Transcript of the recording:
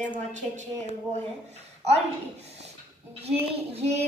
बहुत अच्छे अच्छे वो हैं। और ये।